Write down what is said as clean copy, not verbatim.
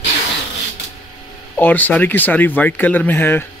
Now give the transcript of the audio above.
और सारी की सारी वाइट कलर में है।